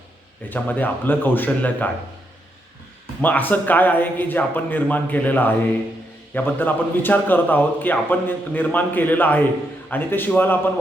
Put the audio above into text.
याच्यामध्ये आपलं कौशल्य काय? मग असं काय आहे की जे आपण निर्माण केलेलं आहे, याबद्दल आपण विचार करत आहोत की आपण निर्माण केलेलं आहे आणि ते शिवाला आपण.